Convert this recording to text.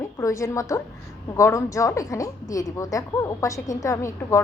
প্রয়োজন মতন গরম জল এখানে দিয়ে দিব। দেখো ওপাশে কিন্তু আমি একটু গরম।